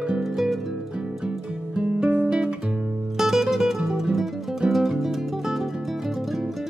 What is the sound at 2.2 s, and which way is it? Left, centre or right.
Guitar, right.